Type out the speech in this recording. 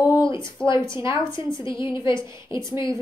It's floating out into the universe. It's moving.